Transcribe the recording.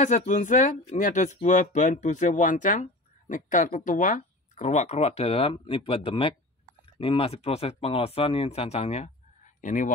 Set bonsai, ini ada sebuah bahan bonsai wancang. Ini kartu tua, keruak-keruak dalam, ini buat demek. Ini masih proses pengolahan ini cancangnya. Ini.